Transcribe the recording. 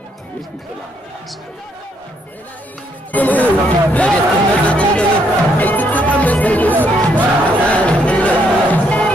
ክንብል ክንክእል ኣለና።